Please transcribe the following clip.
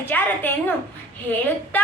ವಿಚಾರತೆಯನ್ನು ಹೇಳುತ್ತಾ.